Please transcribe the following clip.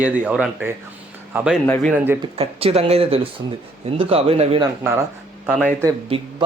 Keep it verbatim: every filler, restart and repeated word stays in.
ఎవరంటే అభయ్ నవీన్ అని చెప్పి ఖచ్చితంగా అయితే తెలుస్తుంది. ఎందుకు అభయ్ నవీన్ అంటున్నారా? తనైతే బిగ్.